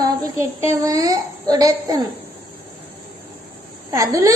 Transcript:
లోపలికి ఎట్టావా కొడేస్తాను. కదులు.